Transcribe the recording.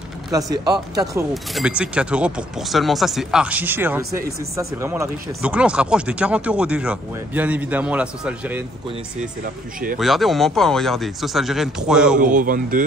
Classé A, 4 euros. Eh, mais tu sais, 4 euros pour seulement ça, c'est archi cher. Hein. Je sais, et c'est ça, c'est vraiment la richesse. Donc là, on se rapproche des 40 euros déjà. Ouais. Bien évidemment, la sauce algérienne, vous connaissez, c'est la plus chère. Regardez, on ment pas, hein, regardez. Sauce algérienne, 3 euros. 3,22 €.